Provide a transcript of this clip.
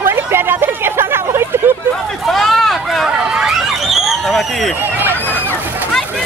Ele pega dele que tá na mão e tudo. Tava aqui.